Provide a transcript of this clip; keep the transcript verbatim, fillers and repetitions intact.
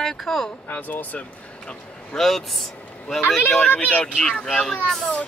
So cool. That was awesome. Um, roads. Where we're really going, we don't need roads.